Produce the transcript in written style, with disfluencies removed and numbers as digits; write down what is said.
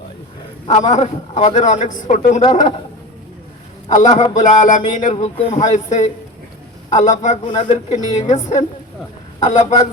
আমাদের অনেক ছোট ওনারা, আল্লাহ রাব্বুল আলামিনের হুকুম হয়েছে, আল্লাহ পাক ওনাদেরকে নিয়ে গেছেন। আল্লাহ পাক।